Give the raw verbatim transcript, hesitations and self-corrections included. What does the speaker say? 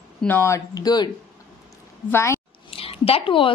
Not good. Why? That was.